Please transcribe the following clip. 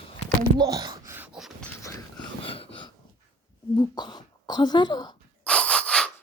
Allah. Bu kamera.